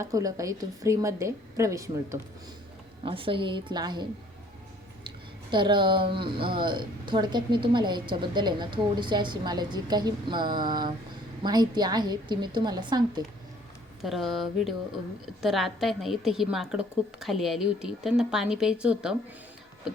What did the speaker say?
दाखवलं का इथून फ्रीमध्ये प्रवेश मिळतो, असं हे इथलं आहे. तर थोडक्यात मी तुम्हाला याच्याबद्दल आहे ना थोडीशी अशी मला जी काही माहिती आहे ती मी तुम्हाला सांगते. तर व्हिडिओ तर आता आहे ना इथे ही माकडं खूप खाली आली होती, त्यांना पाणी प्यायचं होतं.